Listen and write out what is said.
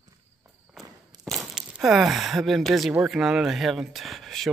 I've been busy working on it. I haven't showed.